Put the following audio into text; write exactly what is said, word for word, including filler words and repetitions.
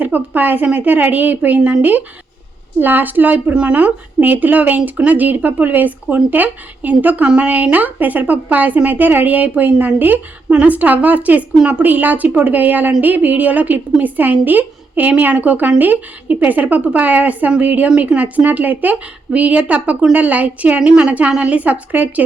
పెసరపప్పు పాయసం అయితే రెడీ అయిపోయిందండి. లాస్ట్లో ఇప్పుడు మనం నేతిలో వేయించుకున్న జీడిపప్పులు వేసుకుంటే ఎంతో కమ్మనైన పెసరపప్పు పాయసం అయితే రెడీ అయిపోయిందండి. మనం స్టవ్ ఆఫ్ చేసుకున్నప్పుడు ఇలాచి పొడి వేయాలండి. వీడియోలో క్లిప్ మిస్ అయింది, ఏమీ అనుకోకండి. ఈ పెసరపప్పు పాయసం వీడియో మీకు నచ్చినట్లయితే వీడియో తప్పకుండా లైక్ చేయండి. మన ఛానల్ని సబ్స్క్రైబ్.